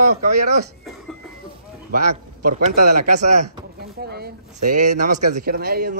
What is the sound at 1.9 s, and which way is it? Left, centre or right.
A man's voice, right.